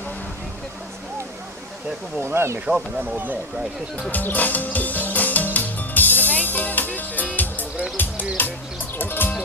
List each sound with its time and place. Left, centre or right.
2.1 s speech: right
2.6 s speech: right
4.1 s music: left